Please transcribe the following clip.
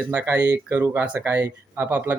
ना काय करू का असं काय आपापला.